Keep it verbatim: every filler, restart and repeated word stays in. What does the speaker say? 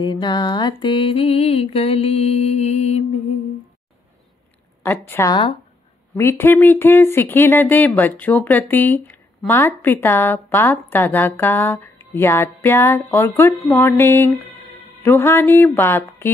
ना तेरी गली में। अच्छा, मीठे मीठे सिखी लदे बच्चों प्रति माता पिता बाप दादा का याद प्यार और गुड मॉर्निंग। रूहानी बाप की।